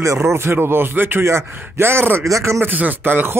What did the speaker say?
El error 02. De hecho, ya cambiaste hasta el